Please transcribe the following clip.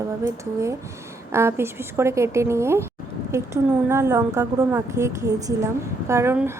ভালোভাবে ধুয়ে piece piece করে কেটে নিয়ে একটু নুন আর লঙ্কা গুঁড়ো মাখিয়ে খেয়েছিলাম, কারণ।